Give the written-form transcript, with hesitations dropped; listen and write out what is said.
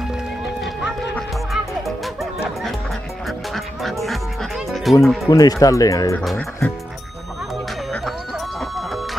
कुन कुन स्टाइलले हिँडेको छ?